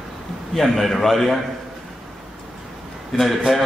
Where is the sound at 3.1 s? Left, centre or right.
Centre.